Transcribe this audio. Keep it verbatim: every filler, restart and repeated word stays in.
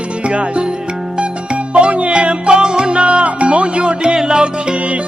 ကရှိပုံညင်ပုံနာမုံကြိုတည်းလောက်ဖြီ။